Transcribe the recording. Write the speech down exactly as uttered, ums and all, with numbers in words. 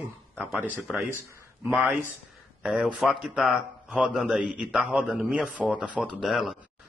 aparecer para isso, mas é, o fato que tá rodando aí e tá rodando minha foto, a foto dela,